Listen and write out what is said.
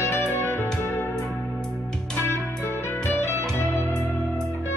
(no speech)